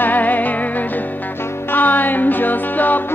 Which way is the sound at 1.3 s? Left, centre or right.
Left.